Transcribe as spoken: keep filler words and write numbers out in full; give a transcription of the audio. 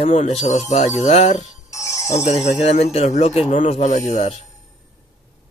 Eso nos va a ayudar. Aunque desgraciadamente los bloques no nos van a ayudar.